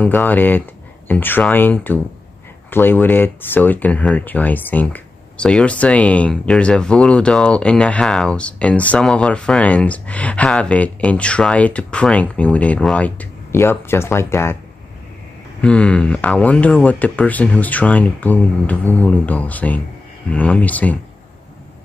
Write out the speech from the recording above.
Got it and trying to play with it so it can hurt you, I think. So you're saying there's a voodoo doll in the house and some of our friends have it and try to prank me with it, right? Yup, just like that. I wonder what the person who's trying to play with the voodoo doll saying. Let me see.